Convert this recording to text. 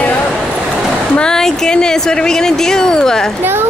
My goodness, what are we going to do? No.